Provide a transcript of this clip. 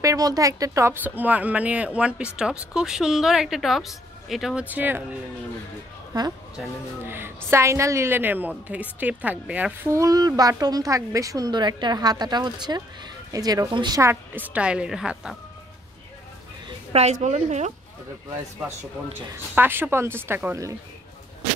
এর মধ্যে একটা টপস, মানে one piece tops, খুব সুন্দর একটা টপস। এটা হচ্ছে হ্যাঁ চাইনা লিলেনের মধ্যে স্টেপ থাকবে আর ফুল বাটম থাকবে সুন্দর একটা। হাতাটা হচ্ছে এই যে এরকম শার্ট স্টাইলের হাতা। প্রাইস বলেন ভাইয়া। এটার প্রাইস 550। 550 টাকা অনলি।